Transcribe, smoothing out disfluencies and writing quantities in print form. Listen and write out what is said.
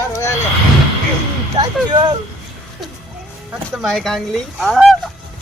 રોયા લે. ચાચો. હત માઈક આંગલી.